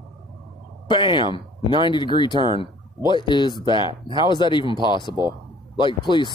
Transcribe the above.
Bam! 90-degree turn. What is that? How is that even possible? Like, please.